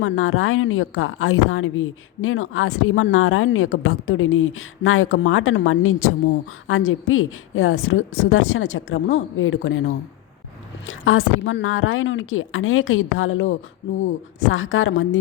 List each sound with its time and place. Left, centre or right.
0.0 s a woman's voice: left